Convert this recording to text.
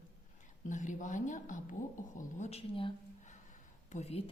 Нагрівання або охолодження повітря.